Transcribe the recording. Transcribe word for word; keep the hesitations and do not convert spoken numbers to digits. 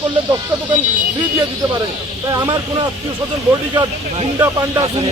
করলে দশটা দোকান ফ্রি দিয়ে দিতে পারে। তাই আমার কোনো আত্মীয় স্বজন, বডিগার্ড, গুন্ডা পান্ডা।